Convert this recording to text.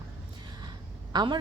আমার।